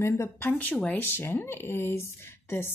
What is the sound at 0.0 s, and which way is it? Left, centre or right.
A woman's voice, left.